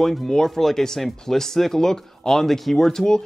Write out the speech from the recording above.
Going more for like a simplistic look on the keyword tool.